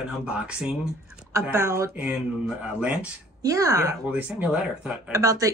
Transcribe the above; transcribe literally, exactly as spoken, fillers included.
An unboxing about in uh, Lent. Yeah. Yeah. Well, they sent me a letter. I thought about the